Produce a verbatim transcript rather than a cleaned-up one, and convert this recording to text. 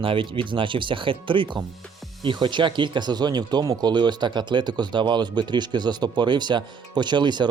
Навіть відзначився хет-триком. І хоча кілька сезонів тому, коли ось так Атлетико, здавалось би, трішки застопорився, почалися.